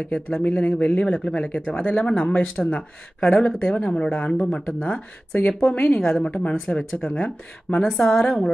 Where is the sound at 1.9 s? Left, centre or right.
Centre.